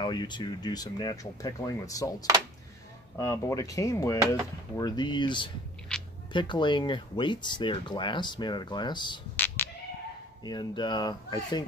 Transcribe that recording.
Allow you to do some natural pickling with salt. But what it came with were these pickling weights. They are glass, made out of glass. And I think